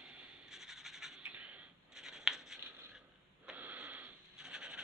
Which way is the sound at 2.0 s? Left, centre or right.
Centre.